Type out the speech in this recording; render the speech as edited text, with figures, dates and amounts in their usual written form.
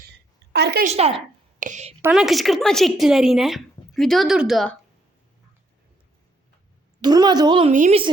Arkadaşlar, bana kışkırtma çektiler yine. Video durdu. Durmadı oğlum, iyi misin?